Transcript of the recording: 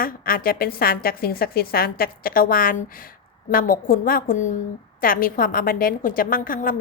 อาจจะเป็นสารจากสิ่งศักดิ์สิทธิ์สารจากจักรวาล มาบอกคุณว่าคุณจะมีความ abundant คุณจะมั่งคั่งร่ำ